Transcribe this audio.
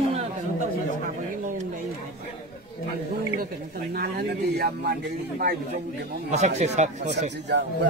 ꯀꯩꯅꯣ ꯇꯧꯅ ꯁꯥꯕꯒꯤ ꯃꯑꯣꯡꯗ ꯑꯩꯅ ꯍꯥꯏꯁꯦ꯫ ꯅꯨꯡꯗ ꯀꯩꯅꯣ ꯇꯧ ꯅꯥꯜꯍꯟꯕꯤ꯫ ꯌꯥꯝ ꯃꯥꯟꯗꯦ, ꯏꯃꯥꯏ ꯀꯩꯅꯣ ꯃꯁꯛꯁꯦ, ꯃꯁꯛꯁꯦ꯫